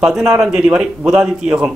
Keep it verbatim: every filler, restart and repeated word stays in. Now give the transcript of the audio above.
பதினாறாம் தேதி வரை புதாதித்ய யோகம்.